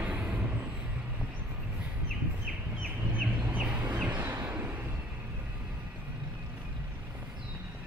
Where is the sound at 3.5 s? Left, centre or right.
Right.